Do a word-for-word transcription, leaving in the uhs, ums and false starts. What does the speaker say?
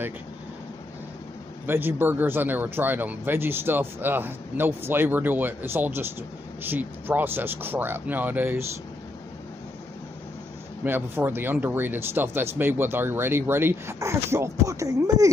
Veggie burgers, I never tried them. Veggie stuff, uh, no flavor to it. It's all just cheap processed crap nowadays. I mean, I prefer the underrated stuff that's made with, are you ready? Ready? Actual fucking meat!